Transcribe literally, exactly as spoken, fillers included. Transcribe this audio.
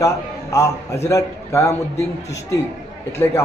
આ હઝરત કયામુદ્દીન ચિશ્તી એટલે કે.